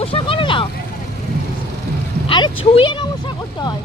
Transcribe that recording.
নমস্কার করো না। আরে ছুঁয়ে নমস্কার করতে হয়।